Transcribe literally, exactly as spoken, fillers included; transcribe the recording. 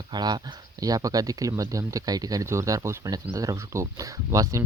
या भागात देखील मध्यम ते काही ठिकाणी जोरदार पाऊस पडण्याचा अंदाज राहू शकतो. वाशिम.